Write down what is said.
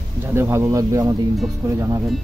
যাদের ভালো লাগবে আমাদের ইনবক্স করে জানাবেন।